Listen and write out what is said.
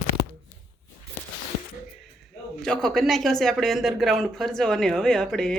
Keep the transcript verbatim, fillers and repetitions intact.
ચોખ્ખો કરી નાખ્યો છે આપણે અંડરગ્રાઉન્ડ ફરજો અને હવે આપણે.